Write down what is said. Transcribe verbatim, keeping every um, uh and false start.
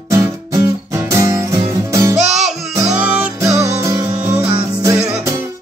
Oh, Lord, no, I said.